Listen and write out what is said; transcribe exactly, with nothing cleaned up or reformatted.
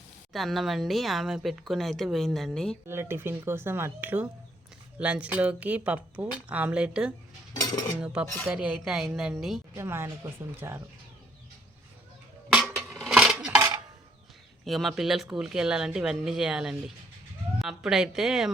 అన్నం అండి, ఆమె పెట్టుకుని అయితే పోయిందండి. పిల్లల టిఫిన్ కోసం అట్లు, లంచ్లోకి పప్పు ఆమ్లెట్, ఇంకా పప్పు కర్రీ అయితే అయిందండి. అయితే మా ఆయన కోసం చారు. ఇక మా పిల్లలు స్కూల్కి వెళ్ళాలంటే ఇవన్నీ చేయాలండి. అప్పుడైతే.